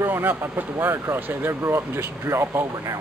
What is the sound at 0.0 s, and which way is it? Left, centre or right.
Speech, right.